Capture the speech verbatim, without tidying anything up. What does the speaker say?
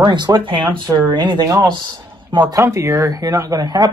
Wearing sweatpants or anything else more comfier, you're not gonna have.